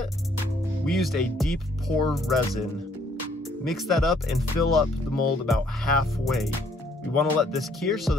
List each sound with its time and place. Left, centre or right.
0.8 s speech: centre
3.6 s speech: centre